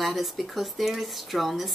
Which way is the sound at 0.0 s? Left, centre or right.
Centre.